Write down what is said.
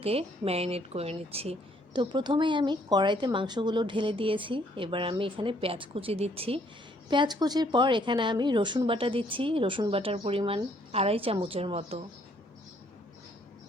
Marinate করে নিচ্ছি। তো প্রথমেই আমি কড়াইতে মাংসগুলো ঢেলে দিয়েছি। এবার আমি এখানে পেঁয়াজ কুচি দিচ্ছি। পেঁয়াজ কুচির পর এখানে আমি রসুন বাটা দিচ্ছি। রসুন বাটার পরিমাণ 2.5 চামচের মতো।